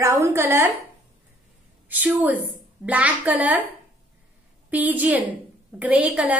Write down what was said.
Brown color, shoes black color, pigeon grey color.